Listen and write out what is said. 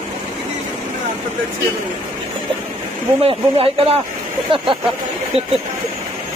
Bumiyahe ka na.